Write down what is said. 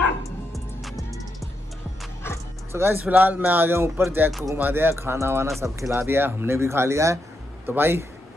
तो गाइस फिलहाल मैं आ गया हूँ ऊपर, जैक को घुमा दिया, खाना वाना सब खिला दिया, हमने भी खा लिया है। तो भाई।